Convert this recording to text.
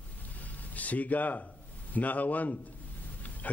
سيغا، نهاوند.